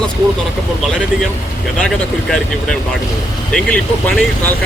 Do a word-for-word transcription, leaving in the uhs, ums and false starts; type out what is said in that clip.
School തുറക്കുമ്പോൾ വളരെയധികം ഗതാഗത കുരുക്കായിരിക്കും ഇവിടെ ഉണ്ടാകുന്നത്. എങ്കിൽ ഇപ്പോൾ പണി.